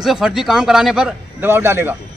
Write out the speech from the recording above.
उसे फर्जी काम कराने पर दबाव डालेगा।